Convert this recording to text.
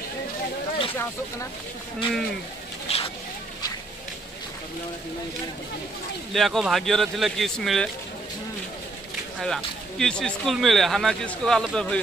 ᱞᱟᱹᱭᱟᱠᱚ ᱵᱷᱟᱜᱽᱭᱚ ᱨᱮ ᱛᱷᱤᱞᱮ ᱠᱤᱥ ᱢᱤᱞᱮ᱾ ᱦᱮᱞᱟ, ᱠᱤᱥ ᱥᱠᱩᱞ ᱢᱤᱞᱮ, ᱦᱟᱱᱟ ᱠᱤᱥ ᱠᱚᱫᱚ ᱟᱞᱚᱯᱮ ᱵᱷᱟᱹᱵᱤ᱾